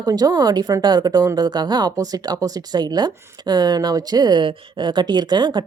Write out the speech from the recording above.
கொஞ்சம் டிஃப்ரெண்ட்டாக இருக்கட்டும்ன்றதுக்காக opposite opposite சைடில் நான் வச்சு கட்டியிருக்கேன்.